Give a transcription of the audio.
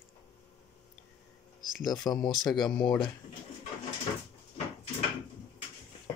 Es la famosa Gamora.